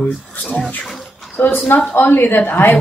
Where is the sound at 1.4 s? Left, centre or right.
Left.